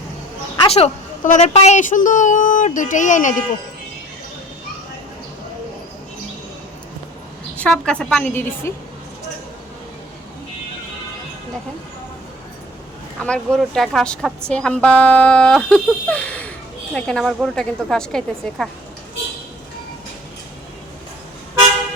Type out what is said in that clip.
আসো, তোমাদের পায়ে সুন্দর দুইটাই আইনা দিব। সব গাছে পানি দিয়ে দিছি। দেখেন আমার গরুটা ঘাস খাচ্ছে, হাম্বা। দেখেন আমার গরুটা কিন্তু ঘাস খাইতেছে, খা।